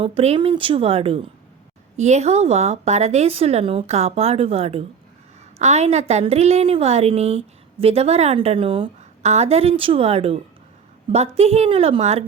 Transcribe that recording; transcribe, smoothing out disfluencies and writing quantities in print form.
ప్రేమించువాడు. యెహోవా పరదేశులను కాపాడువాడు. ఆయన తండ్రి లేని వారిని, విధవరాండ్రను ఆదరించువాడు. భక్తిహీనుల మార్గ.